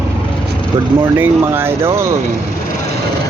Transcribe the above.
Good morning, mga idol.